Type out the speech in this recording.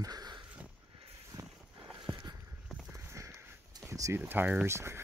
You can see the tires.